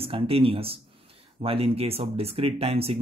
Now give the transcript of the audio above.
Continuous, while in case of discrete time signal.